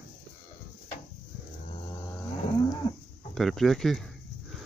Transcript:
Per priekį.